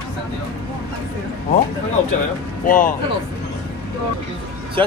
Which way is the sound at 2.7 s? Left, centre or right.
Left.